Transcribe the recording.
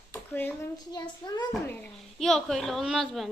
Koyalım ki yaslanalım herhalde. Yok, öyle olmaz bence.